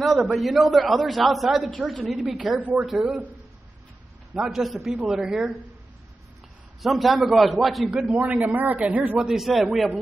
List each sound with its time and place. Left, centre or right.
0.0 s a man's voice: centre
2.6 s a man's voice: right
2.9 s a man's voice: centre
4.5 s a man's voice: centre
6.8 s a man's voice: centre
7.9 s a man's voice: centre
8.2 s a man's voice: right
9.2 s a man's voice: centre